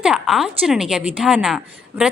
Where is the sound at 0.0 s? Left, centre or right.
Centre.